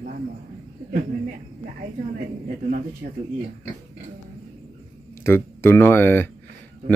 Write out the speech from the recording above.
Tụi nó.